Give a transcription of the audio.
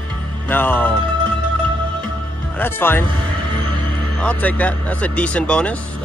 No. That's fine. I'll take that. That's a decent bonus.